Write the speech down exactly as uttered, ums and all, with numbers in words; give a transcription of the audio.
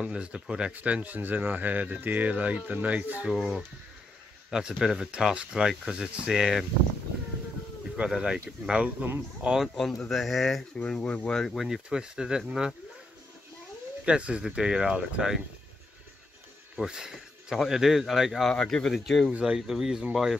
Is to put extensions in her hair, the day, like the night, so that's a bit of a task, like, because it's um, you've got to like melt them on onto the hair when, when, when you've twisted it and that. Gets us to do it all the time, but it is like I, I give it a juice. Like the reason why I